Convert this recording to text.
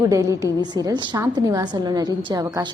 Daily TV serial శాంతి నివాసంలో నటించే అవకాశం.